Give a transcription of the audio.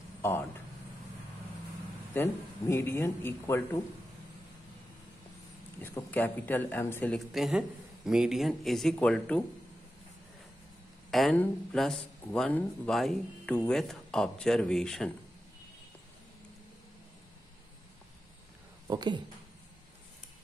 Odd. Then median equal to, इसको capital M से लिखते हैं, median is equal to n plus 1 by 2th observation. Okay.